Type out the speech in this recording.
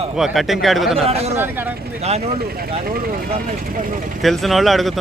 కటింగ్కి అడుగుతున్నారు. దానోడు ఏదన్నా ఇష్టపడినోడు. తెలిసిన వాళ్ళు అడుగుతున్నారు.